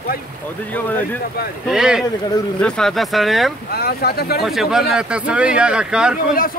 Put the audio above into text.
او دې زه ساده سړی یم، خو چې بل راته څه وایي هغه کار کوم.